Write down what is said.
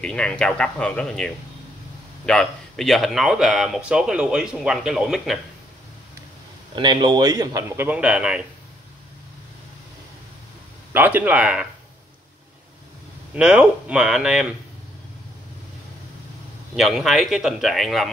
Kỹ năng cao cấp hơn rất là nhiều. Rồi, bây giờ Thịnh nói về một số cái lưu ý xung quanh cái lỗi mic nè. Anh em lưu ý giùm Thịnh một cái vấn đề này. Đó chính là nếu mà anh em nhận thấy cái tình trạng là